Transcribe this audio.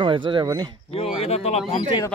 भएछ चाहिँ पनि। यो यता तल फर्म चाहिँ यता।